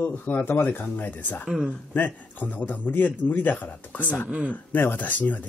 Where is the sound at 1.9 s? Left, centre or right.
Left.